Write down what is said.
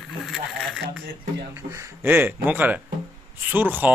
Qanday degan bu? Mon qara. Surxon.